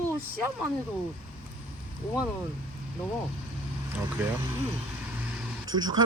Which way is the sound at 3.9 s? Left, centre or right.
Centre.